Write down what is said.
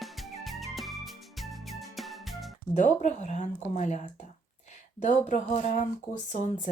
Доброго ранку, малята! Доброго ранку, сонце.